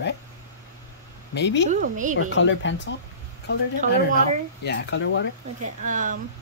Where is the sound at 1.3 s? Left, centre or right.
Left.